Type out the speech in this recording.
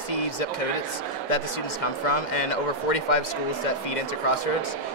Zip codes that the students come from and over 45 schools that feed into Crossroads.